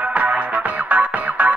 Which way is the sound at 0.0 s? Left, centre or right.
Right.